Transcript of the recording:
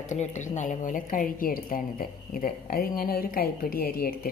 ഇട്ടിട്ട് നല്ലപോലെ കഴുകിയെടുത്താണിത്. അതിങ്ങനെ ഒരു കൈപ്പിടി അരി എടുത്തിട്ട്.